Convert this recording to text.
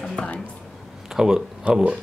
Sometimes. How about?